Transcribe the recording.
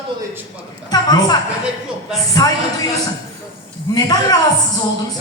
Dolayı çıkmadım ben. Tamam, Yok. Gerek yok. Ben saygı duyuyorsun. Neden rahatsız oldunuz?